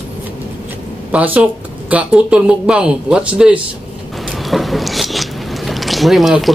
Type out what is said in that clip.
Pasok, Kautol Mukbang. What's this? Muna yung mga.